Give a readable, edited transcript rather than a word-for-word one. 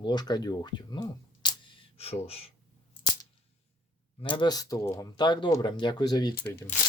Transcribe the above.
Ложка дьогтю. Ну, що ж. Не без того. Так, добре, дякую за відповідь.